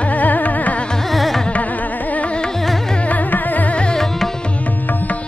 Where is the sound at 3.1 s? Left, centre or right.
Left.